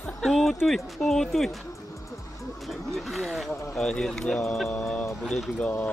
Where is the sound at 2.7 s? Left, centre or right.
Centre.